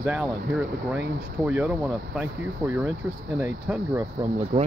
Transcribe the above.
Alan here at LaGrange Toyota. I want to thank you for your interest in a Tundra from LaGrange.